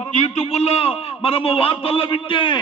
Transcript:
యూట్యూబ్లో మనము వార్తల్లో వింటే.